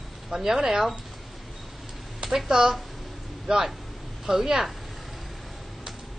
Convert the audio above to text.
Còn nhớ cái này không? Vector. Rồi, thử nha.